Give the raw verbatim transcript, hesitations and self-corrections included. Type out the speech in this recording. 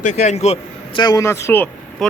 Тихенько. Це у нас що?